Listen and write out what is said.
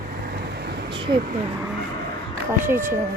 Şey yapıyorum. Karşı içelim.